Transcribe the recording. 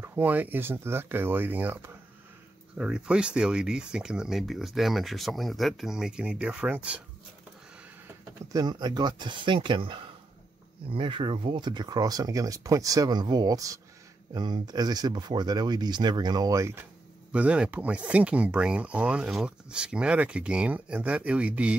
Why isn't that guy lighting up? So I replaced the LED thinking that maybe it was damaged or something, but that didn't make any difference. But then I got to thinking, I measure a voltage across it, and again, it's 0.7 volts. And as I said before, that LED is never going to light. But then I put my thinking brain on and looked at the schematic again, and that LED